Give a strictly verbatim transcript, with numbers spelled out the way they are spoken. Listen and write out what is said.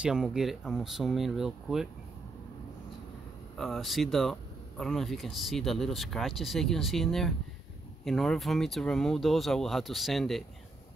See, I'm gonna get it. I'm gonna zoom in real quick. Uh, see the, I don't know if you can see the little scratches that you can see in there. In order for me to remove those, I will have to sand it.